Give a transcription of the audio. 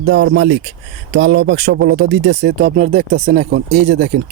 দেওয়ার মালিক। তো আল্লাহ পাক সফলতা দিতেছে। তো আপনারা দেখতেছেন এখন এই যে দেখেন।